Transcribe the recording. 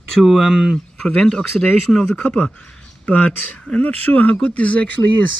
To prevent oxidation of the copper. But I'm not sure how good this actually is.